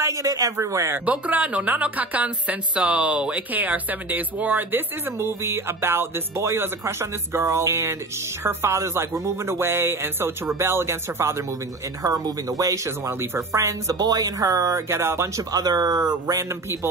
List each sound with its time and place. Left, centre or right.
0.0 s speech: right
1.0 s speech: centre
12.0 s speech: right
13.2 s speech: right
15.5 s speech: right